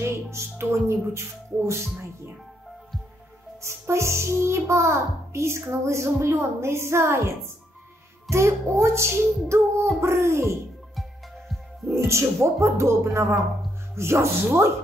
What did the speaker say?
Что-нибудь вкусное. «Спасибо!» – пискнул изумленный заяц. «Ты очень добрый!» «Ничего подобного! Я злой.